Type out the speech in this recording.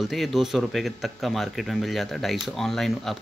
हैं। ये 200 रुपये के तक का मार्केट में मिल जाता है, 250 ऑनलाइन आप।